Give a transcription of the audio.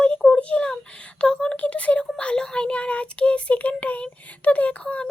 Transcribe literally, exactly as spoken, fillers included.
তৈরি করেছিলাম, তখন কিন্তু সেরকম ভালো হয়নি। আর আজকে সেকেন্ড টাইম, তো দেখো আমি।